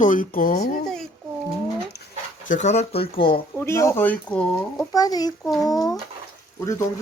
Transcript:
또 있고, 술도 있고, 젓가락도 있고, 우리 나도 있고, 오빠도 있고. 우리 동생.